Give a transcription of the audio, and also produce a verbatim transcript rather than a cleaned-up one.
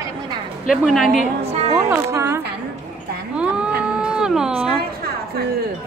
เล็บมือนาง เล็บมือนางดีโอ้เหรอคะ สารสาร อ๋อ สำคัญ เหรอ ใช่ค่ะ คือ